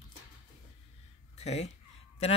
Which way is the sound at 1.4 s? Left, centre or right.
Left.